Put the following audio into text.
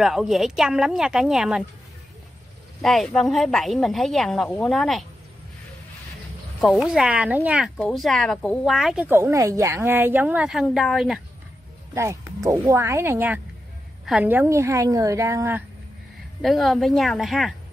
Rộ dễ chăm lắm nha cả nhà mình. Đây, Vân Huế 7 mình thấy vàng nụ của nó này. Củ già nữa nha, củ già và củ quái. Cái củ này dạng giống thân đôi nè. Đây, củ quái này nha. Hình giống như hai người đang đứng ôm với nhau nè ha.